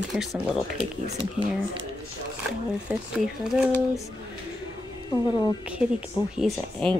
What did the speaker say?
Here's some little piggies in here. $1.50 for those. A little kitty. Oh, he's an